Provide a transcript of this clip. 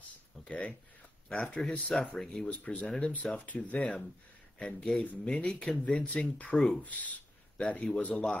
Okay? After his suffering, he was presented himself to them and gave many convincing proofs that he was alive.